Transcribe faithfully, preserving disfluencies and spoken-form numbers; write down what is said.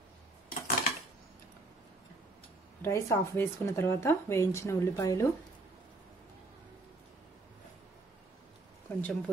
Rice of వేసుకున్న తర్వాత వేయించిన ఉల్లిపాయలు, కొంచెం.